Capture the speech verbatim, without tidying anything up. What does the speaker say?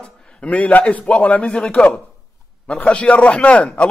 Mais il a espoir en la miséricorde. Man khashiya ar-Rahman.